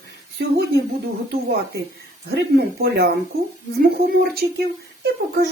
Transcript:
Сьогодні буду готувати грибну полянку з мухоморчиків і покажу.